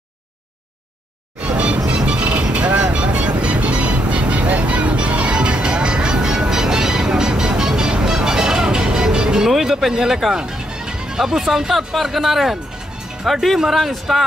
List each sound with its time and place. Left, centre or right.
1.4 s music: right
9.5 s speech: centre